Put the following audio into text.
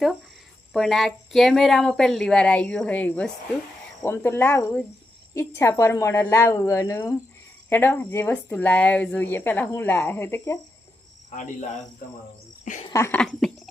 તો પણ આ કેમેરામાં પહેલી વાર આવ્યું હોય એ વસ્તુ. આમ તો લાવું, ઈચ્છા પ્રમાણે લાવું. અને હેડો, જે વસ્તુ લાયા જોઈએ. પેલા હું લાયા હોય તો ક્યાં? હાડી લાવ્યો તમારો.